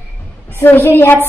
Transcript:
So, Juli hat